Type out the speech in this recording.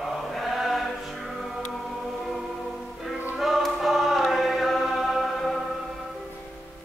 And true through the fire.